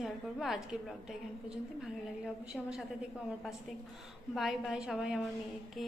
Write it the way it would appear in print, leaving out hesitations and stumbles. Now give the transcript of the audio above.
Share করবো। আজকের ব্লগটা এখান পর্যন্ত। ভালো লাগলে অবশ্যই আমার সাথে থেকো, আমার পাশে থেকো। বাই বাই সবাই। আমার মেয়েকে।